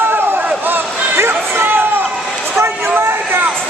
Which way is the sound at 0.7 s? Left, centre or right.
Right.